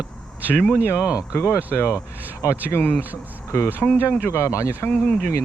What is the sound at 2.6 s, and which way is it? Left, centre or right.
Speech, left.